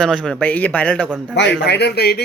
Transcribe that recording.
950। ভাই, এই যে ভাইরালটা কোন? ভাই, ভাইরালটা।